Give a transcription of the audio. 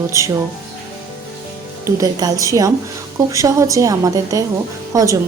উৎস। দুধের ক্যালসিয়াম খুব সহজে আমাদের দেহ হজম।